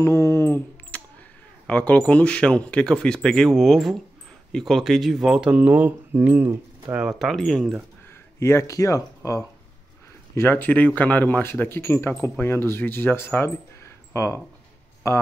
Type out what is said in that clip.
No chão. O que que eu fiz? Peguei o ovo e coloquei de volta no ninho, tá? Ela tá ali ainda. E aqui, ó, já tirei o canário macho daqui. Quem tá acompanhando os vídeos já sabe, ó.